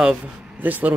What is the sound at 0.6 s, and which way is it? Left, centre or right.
Speech, right.